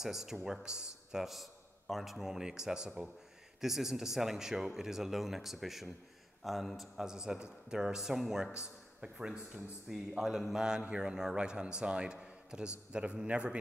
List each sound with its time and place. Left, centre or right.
0.0 s a man's voice: centre
6.8 s a man's voice: centre
8.5 s a man's voice: centre